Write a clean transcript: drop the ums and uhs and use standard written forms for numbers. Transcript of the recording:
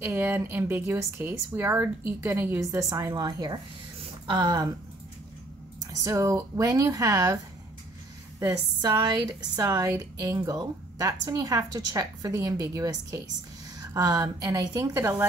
An ambiguous case. We are going to use the sine law here. So when you have the side, side angle, that's when you have to check for the ambiguous case. And I think that a lot